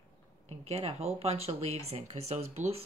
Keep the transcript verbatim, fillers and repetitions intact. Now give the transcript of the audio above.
And get a whole bunch of leaves in, 'cause those blue